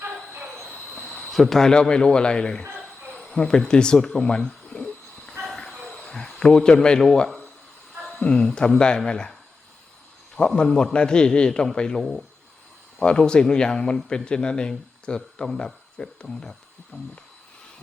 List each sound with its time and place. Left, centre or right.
1.3 s a man's voice: centre
3.2 s a sound: centre
3.6 s a man's voice: centre
5.4 s train: centre
6.0 s a man's voice: centre
10.3 s a man's voice: centre
13.0 s a man's voice: left
16.9 s a sound: left